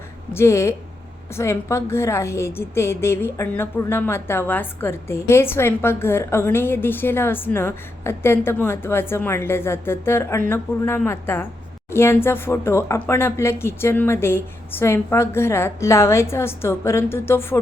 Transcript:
जे स्वयंपाकघर आहे जिथे देवी अन्नपूर्णा माता वास करते, हे स्वयंपाकघर आग्नेय दिशेला असणं अत्यंत महत्त्वाचं मानलं जातं. तर अन्नपूर्णा माता यांचा फोटो आपण आपल्या किचनमध्ये स्वयंपाकघरात लावायचा असतो, परंतु तो फोटो.